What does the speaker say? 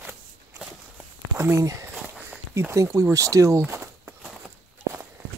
I mean, you'd think we were still